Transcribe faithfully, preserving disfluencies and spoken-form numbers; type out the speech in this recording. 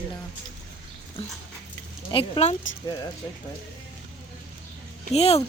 Eggplant? Yeah, that's eggplant. Yeah.